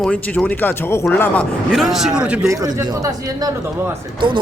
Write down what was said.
5인치 좋으니까 저거 골라 막 이런 식으로 지금 돼 있거든요. 이제 또 다시 옛날로 넘어갔을 때. 또.